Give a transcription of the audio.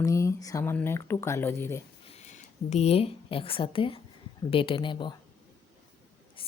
সামান্য একটু কালো জিরে দিয়ে একসাথে বেটে নেব।